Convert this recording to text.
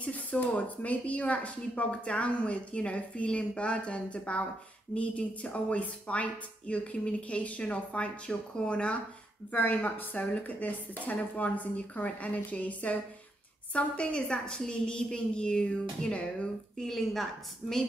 Of Swords, maybe you're actually bogged down with, you know, feeling burdened about needing to always fight your communication or fight your corner. Very much so. Look at this, the Ten of Wands in your current energy. So something is actually leaving you, you know, feeling that maybe